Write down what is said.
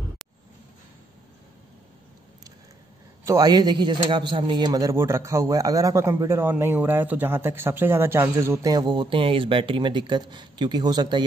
तो आइए देखिए, जैसा कि आपके सामने ये मदरबोर्ड रखा हुआ है। अगर आपका कंप्यूटर ऑन नहीं हो रहा है तो जहाँ तक सबसे ज़्यादा चांसेस होते हैं वो होते हैं इस बैटरी में दिक्कत, क्योंकि हो सकता है।